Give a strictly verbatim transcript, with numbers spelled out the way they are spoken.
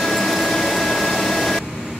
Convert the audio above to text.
(no speech)